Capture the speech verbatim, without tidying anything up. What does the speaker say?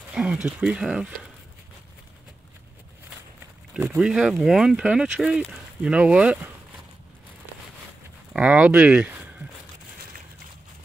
Oh, did we have, did we have one penetrate? You know what? I'll be.